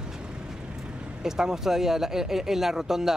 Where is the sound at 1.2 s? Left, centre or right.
Centre.